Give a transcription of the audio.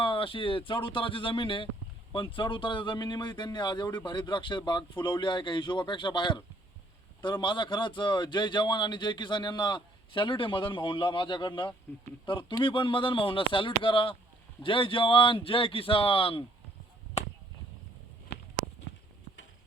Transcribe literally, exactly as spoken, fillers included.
अशी चढ उताराची जमीन आहे, पण चढ उताराच्या जमिनीमध्ये त्यांनी आज एवढी भारी द्राक्ष बाग फुलवली आहे का हिशोबापेक्षा बाहेर. तर माझा खरंच अं, जय जवान आणि जय किसान यांना सॅल्यूट आहे मदन भाऊंला माझ्याकडनं. तर तुम्ही पण मदन भाऊंना सॅल्यूट करा. जय जवान, जय किसान.